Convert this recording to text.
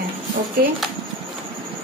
Okay.